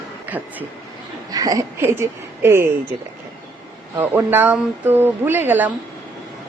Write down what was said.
খাচ্ছি। এই যে দেখেন, ওর নাম তো ভুলে গেলাম।